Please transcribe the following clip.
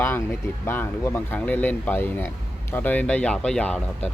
บ้างไม่ติดบ้าง หรือว่าบางครั้งเล่นๆไปเนี่ยก็ได้เล่นได้ยาวก็ยาวนะครับแต่